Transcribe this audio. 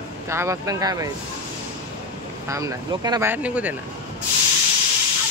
काय बघता काय माहित. थांब ना, लोकांना बाहेर निघू दे ना.